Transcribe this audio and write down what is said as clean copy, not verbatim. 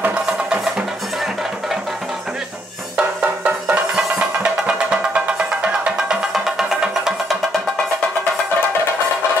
(no speech)